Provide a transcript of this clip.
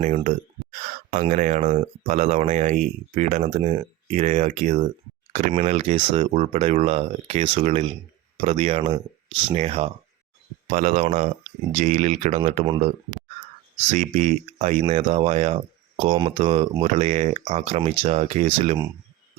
യുണ്ട്. അങ്ങനെയാണ് പലതവണയായി പീഡനത്തിന് ഇരയാക്കിയത്. ക്രിമിനൽ കേസ് ഉൾപ്പെടെയുള്ള കേസുകളിൽ പ്രതിയാണ് സ്നേഹ. പലതവണ ജയിലിൽ കിടന്നിട്ടുമുണ്ട്. CPI നേതാവായ കോമത്ത് മുരളിയെ ആക്രമിച്ച കേസിലും.